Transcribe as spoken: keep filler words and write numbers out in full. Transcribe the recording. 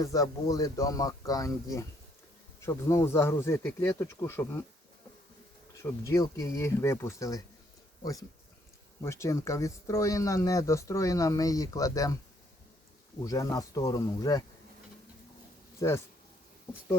Забули дома канді. Щоб знову загрузити клеточку, щоб, щоб бджілки її випустили. Ось вощинка відстроєна, не достроєна, ми її кладемо уже на сторону. Вже це сто.